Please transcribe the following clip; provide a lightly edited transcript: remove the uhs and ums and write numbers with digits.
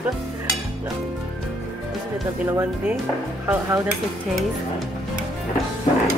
No. Ano ito tilawan, te? How does it taste?